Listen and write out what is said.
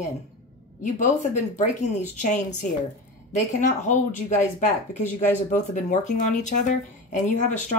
You both have been breaking these chains here. They cannot hold you guys back because you guys have both have been working on each other, and you have a strong